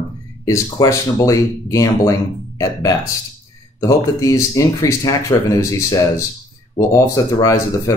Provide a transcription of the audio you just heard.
is questionably gambling at best. The hope that these increased tax revenues, he says, will offset the rise of the federal